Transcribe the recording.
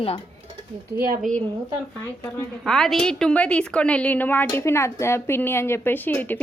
అది టుంబే తీసుకొని వెళ్ళిండు మా టిఫిన్ పిన్ని అని చెప్పేసి టిఫిన్.